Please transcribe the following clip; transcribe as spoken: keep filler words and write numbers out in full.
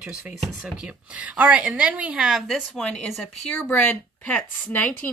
Face is so cute. All right, and then we have this one is a Purebred Pets nineteen.